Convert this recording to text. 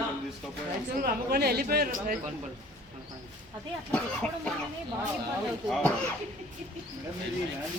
తీసుకుపోయి రైతులు అమ్ముకొని వెళ్ళిపోయారు. అదే అట్లా పెట్టుకోవడం వల్లనే బాగా ఇబ్బంది అవుతుంది.